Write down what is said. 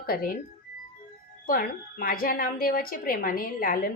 करेन, पण माझ्या नामदेवाचे प्रेमाने लालन.